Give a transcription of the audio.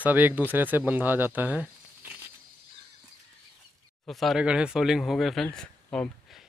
सब एक दूसरे से बंधा जाता है। तो सारे गड्ढे सोलिंग हो गए फ्रेंड्स। और।